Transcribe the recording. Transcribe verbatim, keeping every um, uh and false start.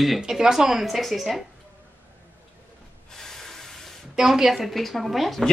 Encima son sexys, ¿eh? Tengo que ir a hacer pis, ¿me acompañas?